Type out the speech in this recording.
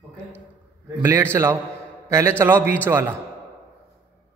Okay. Blade चलाओ, पहले चलाओ बीच वाला।